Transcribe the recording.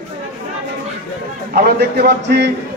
আমরা দেখতে পাচ্ছি।